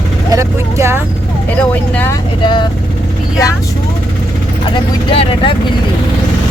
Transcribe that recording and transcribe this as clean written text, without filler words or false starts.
এটা পুইকা, এটা ওইনা, এটা পিয়াংশু, আর এটা বুইডা, আর এটা বিল্লি।